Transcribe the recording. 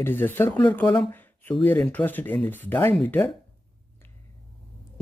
It is a circular column, so we are interested in its diameter.